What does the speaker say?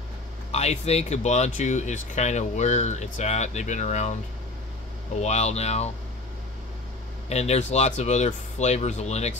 I think Ubuntu is kind of where it's at. They've been around a while now. And there's lots of other flavors of Linux.